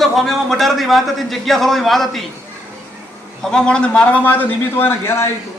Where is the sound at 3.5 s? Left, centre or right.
Centre; by 5.3 s left.